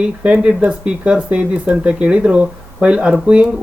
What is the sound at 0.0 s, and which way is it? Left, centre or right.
Speech, centre.